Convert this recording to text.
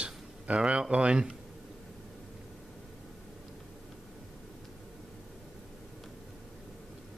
Our outline.